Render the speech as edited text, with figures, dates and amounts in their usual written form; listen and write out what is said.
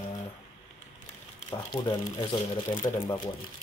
Tahu dan ada tempe dan bakwan.